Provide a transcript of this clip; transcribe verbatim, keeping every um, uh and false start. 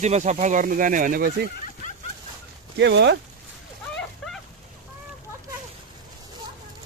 सफा गर्नु जाने भनेपछि के भयो?